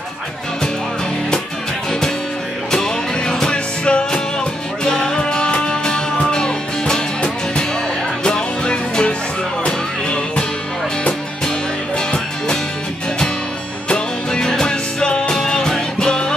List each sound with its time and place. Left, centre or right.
1.9 s music: centre
3.5 s music: left
13.8 s music: left